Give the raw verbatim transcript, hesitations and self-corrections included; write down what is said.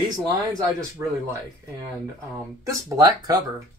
These lines I just really like. And um, this black cover.